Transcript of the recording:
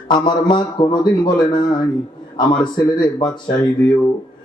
আমার মা কোনোদিন বলে নাই আমার ছেলেরে বাদশাহী দিও।